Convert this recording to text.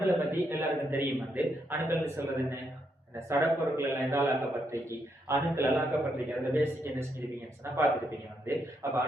அணுக்களை பத்தி எல்லாருக்கும் தெரியும் வந்து. அணுக்கள் சொல்றது என்ன? இந்த சடப்பொருட்கள் எல்லாம் எதால் ஆக்கப்பட்டிருக்கு? அணுக்களால் ஆக்கப்பட்டிருக்கு. அந்த பேசிக் என்ன செஞ்சிருப்பீங்கன்னு சொன்னா பார்த்துருப்பீங்க வந்து. அப்ப.